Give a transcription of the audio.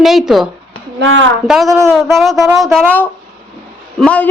নেই তো? না। দাঁড়াও দাঁড়াও দাঁড়াও দাঁড়াও দাঁড়াও মা।